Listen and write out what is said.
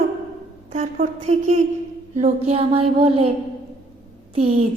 তারপর থেকে লোকে আমায় বলে তেজ।